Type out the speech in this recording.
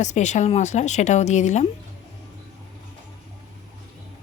Special মশলা, সেটাও দিয়ে দিলাম।